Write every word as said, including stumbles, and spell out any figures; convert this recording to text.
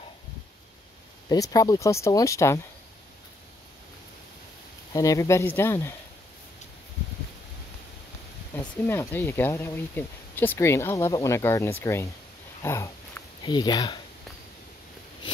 But it's probably close to lunchtime. And everybody's done. Now zoom out. There you go. That way you can... Just green. I love it when a garden is green. Oh, here you go.